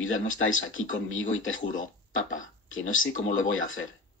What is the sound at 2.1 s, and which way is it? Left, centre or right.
Speech, left.